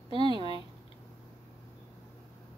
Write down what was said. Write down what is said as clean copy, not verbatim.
But anyway.